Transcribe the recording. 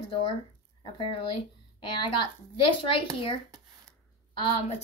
Door, apparently. And I got this right here. It's